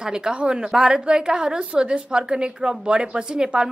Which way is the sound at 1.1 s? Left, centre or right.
Right.